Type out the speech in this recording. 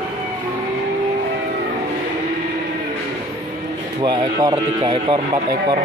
2 ekor, 3 ekor, 4 ekor.